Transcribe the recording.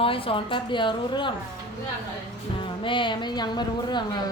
อยสอนแป๊บเดียวรู้เรื่อง เรื่องเลย แม่ไม่ยังไม่รู้เรื่องเลย